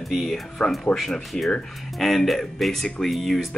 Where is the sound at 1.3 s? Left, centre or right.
Centre.